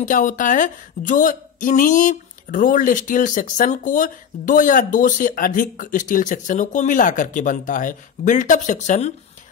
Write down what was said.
क्या होता है? जो इन्हीं rolled steel section को दो या दो से अधिक स्टील सेक्शनों को मिला करके बनता है। Built up section.